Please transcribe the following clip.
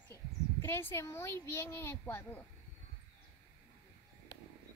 Crece muy bien en Ecuador.